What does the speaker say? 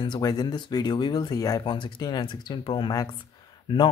So guys, in this video we will see iPhone 16 and 16 Pro Max.